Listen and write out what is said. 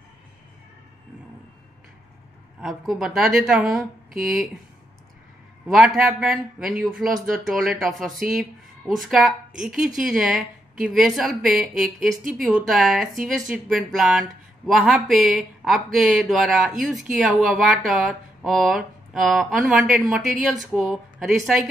आपको बता देता हूँ कि what happen when you flush the toilet of a ship. उसका एक ही चीज़ है कि वेसल पे एक एसटीपी होता है, sewage treatment plant, वहाँ पे आपके द्वारा यूज़ किया हुआ वाटर और अनवांटेड मटेरियल्स को रिसाइकल।